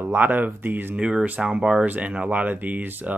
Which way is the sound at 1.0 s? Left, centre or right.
Right.